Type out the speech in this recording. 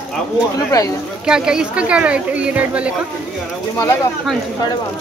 मुख्तलिफ प्राइस है। क्या क्या इसका क्या रेट है ये रेड वाले का? ये माला का? हाँ जी। 5.5।